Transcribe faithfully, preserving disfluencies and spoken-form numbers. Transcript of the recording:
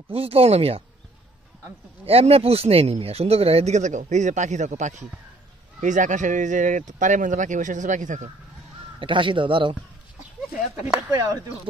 পুষ তো না মিয়া, এমনি পুষ নেই নি মিয়া, সুন্দর করে এদিকে দেখো, এই যে পাখি থাকো, পাখি, এই যে আকাশের এই যে তারে মধ্যে পাখি বসে আছে, পাখি থাকো, একটা হাসি দাও, দাঁড়াও।